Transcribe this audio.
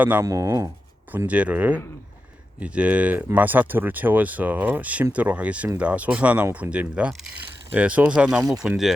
나무 분재를 이제 마사토를 채워서 심도록 하겠습니다. 소사나무 분재입니다. 예, 소사나무 분재.